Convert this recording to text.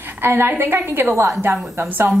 And I think I can get a lot done with them, so I'm